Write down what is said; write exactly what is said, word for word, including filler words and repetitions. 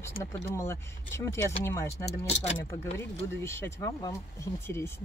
Собственно, подумала, чем это я занимаюсь. Надо мне с вами поговорить, буду вещать вам, вам интереснее.